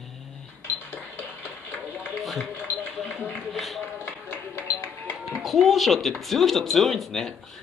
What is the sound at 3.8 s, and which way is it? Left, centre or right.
Music, left.